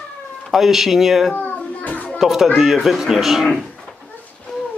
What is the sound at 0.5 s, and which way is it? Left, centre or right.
Speech, centre.